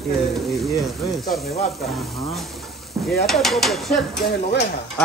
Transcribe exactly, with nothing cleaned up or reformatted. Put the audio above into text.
Y, y, y es res. Carne vaca. Ajá. Y hasta el propio chef, que es el oveja.